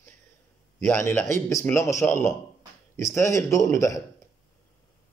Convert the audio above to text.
يعني لعيب بسم الله ما شاء الله، يستاهل دقله ذهب.